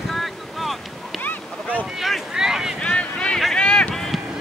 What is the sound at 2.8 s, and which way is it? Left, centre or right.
Boat, centre.